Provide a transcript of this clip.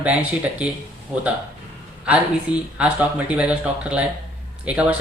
82% होता. REC हा stock multibagger stock ठरला आहे. एका वर्षात.